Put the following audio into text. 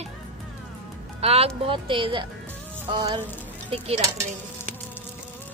आग बहुत तेज है और टिक्की रख देंगे।